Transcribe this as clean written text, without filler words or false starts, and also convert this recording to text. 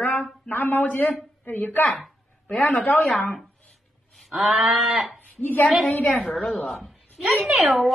啊，拿毛巾这一盖，别让它着凉。哎，一天喷一遍水了都。真牛。